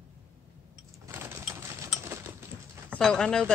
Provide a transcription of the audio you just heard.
So I know that.